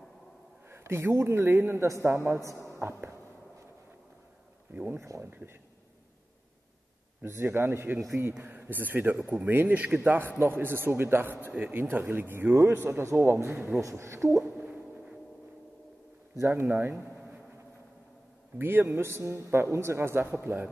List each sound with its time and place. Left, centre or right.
0.7 s a man's voice: right
1.9 s a man's voice: right
2.7 s a sound: right
4.9 s a man's voice: right
5.3 s speech: right
7.2 s speech: right
13.7 s a man's voice: right
14.7 s a sound: centre
16.3 s a man's voice: right
18.6 s a man's voice: right